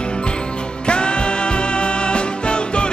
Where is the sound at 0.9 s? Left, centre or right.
Left.